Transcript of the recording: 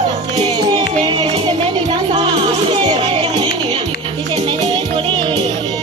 谢谢，谢谢美女打赏，谢谢美女，谢谢美女鼓励。